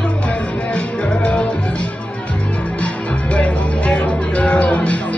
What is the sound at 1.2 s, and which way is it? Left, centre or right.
Music, left.